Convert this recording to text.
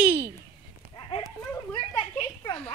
I don't know where that came from.